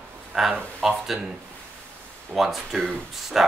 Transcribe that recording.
And often wants to stab.